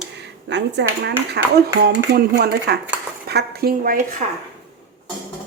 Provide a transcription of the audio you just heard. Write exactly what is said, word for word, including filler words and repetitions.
หลังจากนั้นค่ะ โอ้ยหอมหวนหวนเลยค่ะ พักทิ้งไว้ค่ะ